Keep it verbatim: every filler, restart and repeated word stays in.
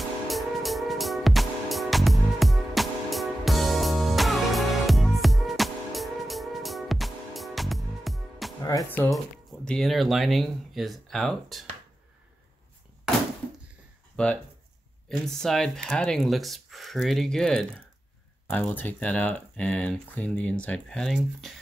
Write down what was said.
All right, so the inner lining is out, but inside padding looks pretty good. I will take that out and clean the inside padding.